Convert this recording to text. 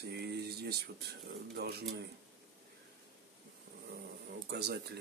И здесь вот должны указатели.